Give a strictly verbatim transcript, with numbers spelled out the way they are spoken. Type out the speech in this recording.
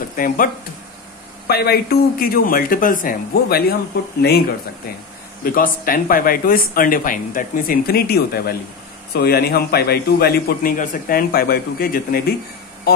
सकते हैं, but pi by two की जो मल्टीपल्स हैं वो वैल्यू हम पुट नहीं कर सकते हैं, because tan pi by two is undefined, that means infinity होता है वैल्यू। सो यानी हम pi by two value put नहीं कर सकते हैं and pi by two के जितने भी।